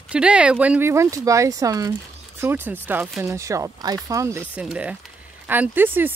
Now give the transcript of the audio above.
Today, when we went to buy some fruits and stuff in the shop, I found this in there. And this is